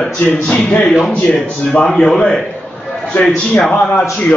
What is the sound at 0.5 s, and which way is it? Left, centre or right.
Speech, left.